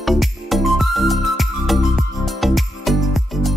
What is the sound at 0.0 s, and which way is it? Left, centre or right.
Music, centre.